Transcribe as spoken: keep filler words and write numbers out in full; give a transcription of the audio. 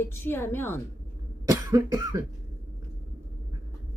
취하면.